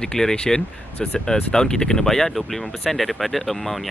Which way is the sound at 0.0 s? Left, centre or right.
Centre.